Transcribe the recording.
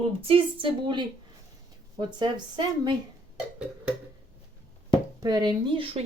Голубці з цибулі. Оце все ми перемішуємо.